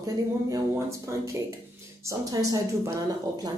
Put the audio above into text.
Mommy, I want pancake. Sometimes I do banana or plantain.